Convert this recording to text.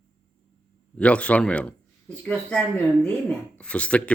Yok, sormuyorum. Hiç göstermiyorum değil mi? Fıstık gibi.